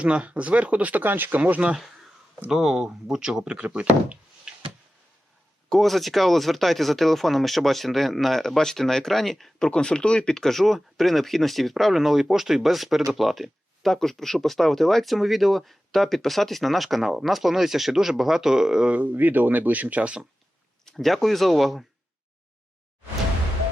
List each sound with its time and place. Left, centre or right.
0.0 s speech: right
2.5 s speech: centre
3.6 s speech: right
5.6 s speech: centre
18.9 s speech: right
20.8 s speech: centre